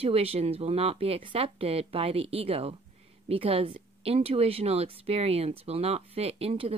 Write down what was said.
Intuitions will not be accepted by the ego because intuitional experience will not fit into the